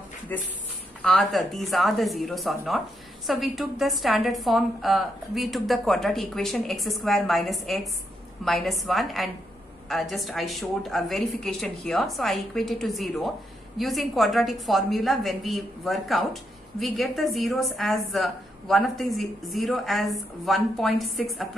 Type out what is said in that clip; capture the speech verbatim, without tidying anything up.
This are the, these are the zeros or not. So we took the standard form, uh, we took the quadratic equation x square minus x minus one, and uh, just I showed a verification here. So I equated to zero. Using quadratic formula, when we work out, we get the zeros as uh, one of the zero as one point six.